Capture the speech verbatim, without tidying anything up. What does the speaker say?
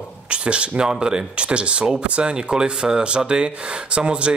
Čtyř, no, máme tady čtyři sloupce, nikoliv řady. Samozřejmě.